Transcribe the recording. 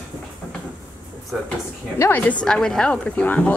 It's that this can't No, I would help if you want to hold.